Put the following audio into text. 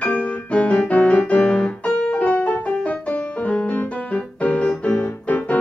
(no speech)